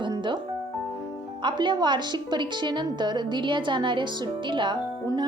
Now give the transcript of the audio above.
बंद. आपल्या वार्षिक परीक्षेनंतर दिल्या जाणाऱ्या सुट्टीला उन्हाळी.